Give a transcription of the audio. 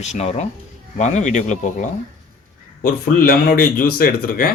வரும். வாங்க வீடியோக்குள்ளே போகலாம். ஒரு ஃபுல் லெமனுடைய ஜூஸை எடுத்திருக்கேன்.